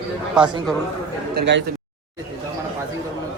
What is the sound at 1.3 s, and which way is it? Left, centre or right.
Speech, right.